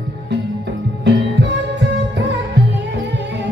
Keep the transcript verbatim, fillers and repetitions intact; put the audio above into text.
(no speech)